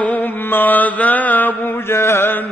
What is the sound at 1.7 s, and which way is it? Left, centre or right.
Chant, left.